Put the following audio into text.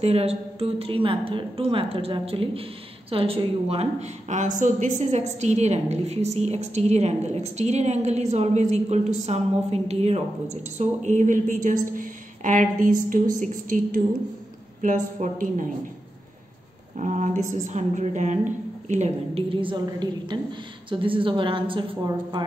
There are two methods actually. So I'll show you one. So this is exterior angle. If you see exterior angle, exterior angle is always equal to sum of interior opposite. So A will be just add these two, 62 plus 49. This is 111 degrees already written. So this is our answer for part.